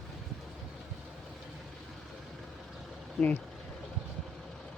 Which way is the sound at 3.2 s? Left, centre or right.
Centre.